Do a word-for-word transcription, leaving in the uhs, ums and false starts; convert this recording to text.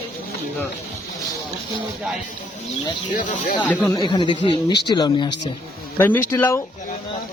দেখুন, এখানে দেখি মিষ্টি লাউ নিয়ে আসছে। ভাই, মিষ্টি লাউ।